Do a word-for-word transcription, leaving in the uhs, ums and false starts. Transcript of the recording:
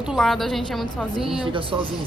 Outro lado, a gente é muito sozinho. A gente fica sozinho.